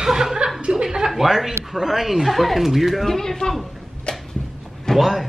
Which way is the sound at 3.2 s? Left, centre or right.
Centre.